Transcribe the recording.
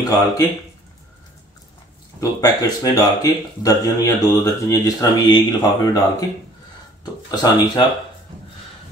निकाल के तो पैकेट्स में डाल के दर्जन या दो दो दर्जन या जिस तरह भी एक ही लिफाफे में डाल के तो आसानी से आप।